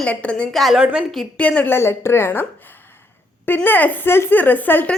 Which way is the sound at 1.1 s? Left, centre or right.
Centre.